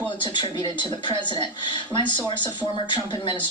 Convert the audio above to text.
Quotes attributed to the president. My source, a former Trump administrator.